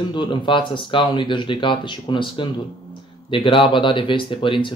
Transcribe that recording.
În fața scaunului de judecată și cunoscându-l, degrabă a dat de veste părinților.